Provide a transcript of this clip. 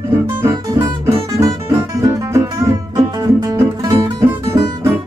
(no speech)